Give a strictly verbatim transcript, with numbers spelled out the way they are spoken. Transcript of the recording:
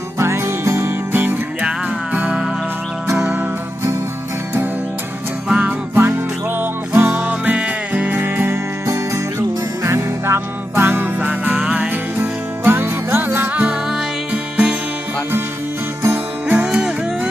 ไป ติดยา ความฝันของพ่อแม่ ลูกนั้นทำพังสลายพังทลาย พัน